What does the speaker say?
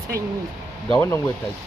Sanyi. Ga wannan wayar taki.